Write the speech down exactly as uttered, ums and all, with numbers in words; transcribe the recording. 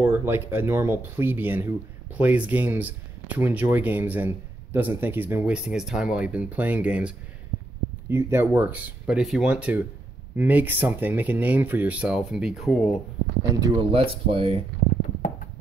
Like a normal plebeian who plays games to enjoy games and doesn't think he's been wasting his time while he's been playing games, you, that works. But if you want to make something, make a name for yourself and be cool and do a Let's Play,